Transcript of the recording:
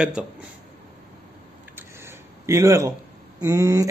Perfecto. Y luego,